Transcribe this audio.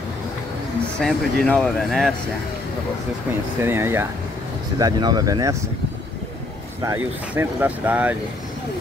Centro de Nova Venécia, para vocês conhecerem aí a cidade de Nova Venécia. Está aí o centro da cidade.